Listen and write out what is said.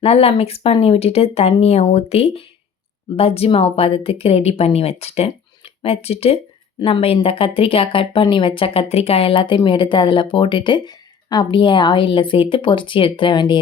நல்லா மிக்ஸ் பண்ணி விட்டுட்டு தண்ணியை ஊற்றி பஜ்ஜி மாவு பதத்துக்கு ரெடி பண்ணி வச்சுட்டேன். வச்சுட்டு நம்ம இந்த கத்திரிக்காய் கட் பண்ணி வச்ச கத்திரிக்காய் எல்லாத்தையும் எடுத்து அதில் போட்டுட்டு அப்படியே ஆயிலில் சேர்த்து பொரித்து எடுத்துட வேண்டியது.